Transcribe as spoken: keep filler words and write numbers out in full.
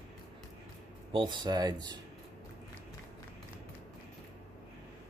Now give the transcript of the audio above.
Both sides.